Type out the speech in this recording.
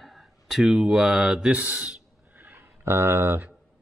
To this.